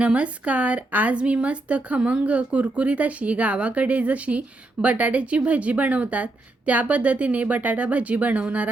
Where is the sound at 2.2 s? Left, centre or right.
Right.